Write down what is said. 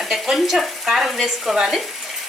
అంటే కొంచెం కారం వేసుకోవాలి.